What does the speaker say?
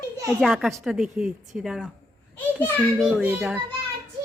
এই যে আকাশটা দেখিয়ে দিচ্ছি, দাঁড়াও, কি সুন্দর ওয়েদার।